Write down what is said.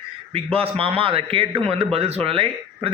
Big pass மாமா அதை கேட்டும் வந்து பதில் சொல்லலை.